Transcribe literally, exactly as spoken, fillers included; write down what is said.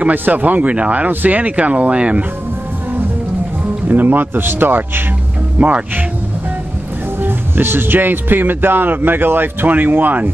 Myself hungry now. I don't see any kind of lamb in the month of starch, March. This is James P. Madonna of Mega Life twenty-one.